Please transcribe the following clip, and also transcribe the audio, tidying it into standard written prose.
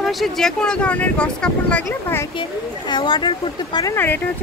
যে কোনো ধরনের গস কাপড় লাগলে ভাইয়াকে অর্ডার করতে পারেন। আর এটা হচ্ছে।